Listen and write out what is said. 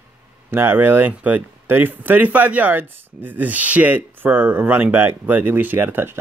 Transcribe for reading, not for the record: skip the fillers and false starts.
Not really, but 35 yards is shit for a running back, but at least you got a touchdown.